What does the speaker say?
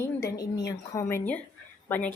Dan ini yang komennya. Banyak.